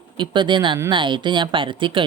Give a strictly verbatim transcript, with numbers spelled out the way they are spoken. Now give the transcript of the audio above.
ഇപ്പോൾ ഇത് നന്നായിട്ട് ഞാൻ പരത്തി.